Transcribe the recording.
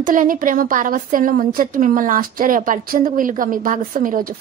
అంతులేని ప్రేమ పారవస్యంలో ముంచెత్తి మిమ్మల్ని ఆశ్చర్యపరిచేందుకు వీలుగా మీ భాగస్వామి ఈరోజు.